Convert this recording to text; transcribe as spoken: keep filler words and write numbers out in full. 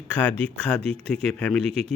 শিক্ষা দীক্ষা দিক থেকে ফ্যামিলিকে কি।